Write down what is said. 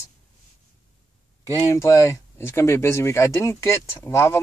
Gameplay. It's going to be a busy week. I didn't get Lava.